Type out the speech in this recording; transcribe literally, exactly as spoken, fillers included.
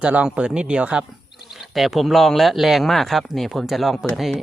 จะลองเปิดนิดเดียวครับ แต่ผมลองแล้วแรงมากครับนี่ผมจะลองเปิดให้